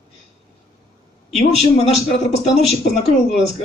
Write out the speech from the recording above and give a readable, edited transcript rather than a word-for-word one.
И, в общем, наш оператор-постановщик познакомил